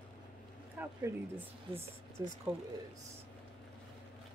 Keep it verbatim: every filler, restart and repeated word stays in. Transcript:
Look how pretty this, this, this coat is.